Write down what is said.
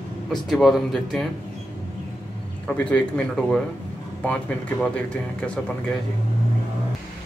इसके बाद हम देखते हैं, अभी तो 1 मिनट हुआ है, 5 मिनट के बाद देखते हैं कैसा बन गया है जी।